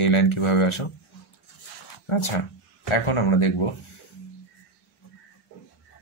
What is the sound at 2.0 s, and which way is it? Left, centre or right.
Speech, left.